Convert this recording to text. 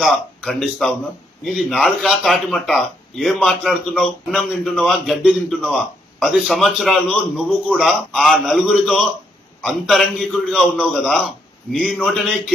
ఖండిస్తా ఉన్నా. నీది నాలుక తాటిమట్ట. ఏం మాట్లాడుతున్నావు? అన్నం తింటున్నావా, గడ్డి తింటున్నావా? 10 సంవత్సరాలు నువ్వు కూడా ఆ నలుగురితో అంతరంగికుడిగా ఉన్నావు కదా, నీ నోటనే.